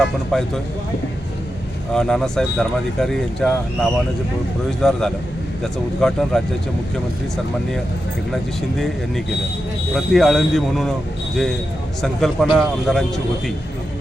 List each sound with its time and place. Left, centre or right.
0.0 s speech: centre
1.9 s speech: centre
9.9 s speech: centre
12.0 s speech: centre